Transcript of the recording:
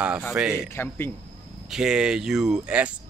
าเฟ่ แคมปิ้ง KUS.